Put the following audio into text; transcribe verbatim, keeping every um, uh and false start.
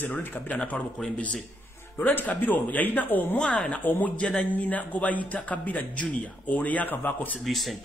Laurent Kabila n'atwala obukulembeze. Laurent Kabila ono yalina omwana omujja na nnyina gwe bayita Kabila Junior, ono eyakavaako recent.